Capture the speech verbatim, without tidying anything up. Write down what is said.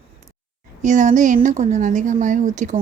இதில் வந்து எண்ணெய் கொஞ்சம் அதிகமாகவே ஊற்றிக்கோங்க.